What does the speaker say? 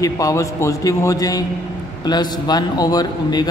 ये powers positive हो जाएं, plus 1 over omega.